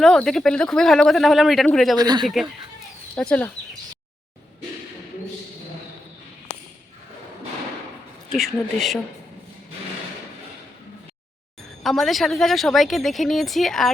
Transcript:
ওদেরকে পেলে তো খুবই ভালো কথা, না হলে আমরা রিটার্ন ঘুরে যাবো দিক থেকে। তো চলো, কি সুন্দর দৃশ্য। আমাদের সাথে থাকা সবাইকে দেখে নিয়েছি। আর